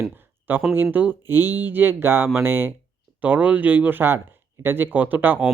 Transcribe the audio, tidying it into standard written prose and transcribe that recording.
তখন কিন্তু এই যে মানে তরল জৈব সার, এটা যে কতটা।